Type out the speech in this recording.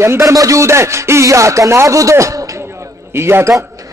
अंदर मौजूद है। इय्याका नाबुदु, इय्याका।